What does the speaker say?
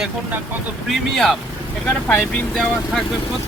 দেখুন না কত প্রিমিয়াম, এখানে পাইপিং দেওয়া থাকবে।